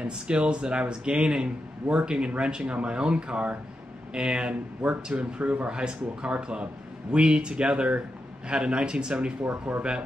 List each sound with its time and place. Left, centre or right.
0.0 s speech: right
9.4 s speech: right